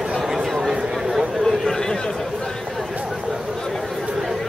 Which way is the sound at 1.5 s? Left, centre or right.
Centre.